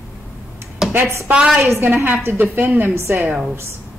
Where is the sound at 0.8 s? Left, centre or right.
Centre.